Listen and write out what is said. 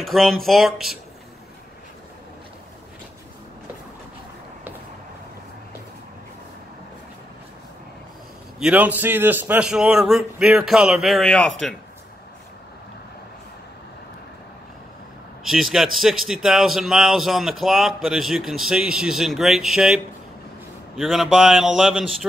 Chrome forks. You don't see this special order root beer color very often. She's got 60,000 miles on the clock, but as you can see, she's in great shape. You're going to buy an 11 string.